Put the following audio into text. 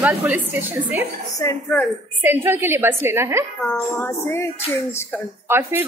Police station से central के लिए बस लेना है। हाँ, वहाँ से चेंज कर और फिर।